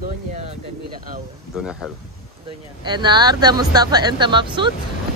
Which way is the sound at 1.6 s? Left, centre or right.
Centre.